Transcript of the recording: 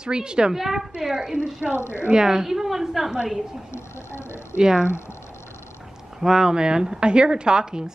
Reached him. Back there in the shelter. Okay? Yeah. Even when it's not muddy, it takes you forever. Yeah. Wow, man. I hear her talking.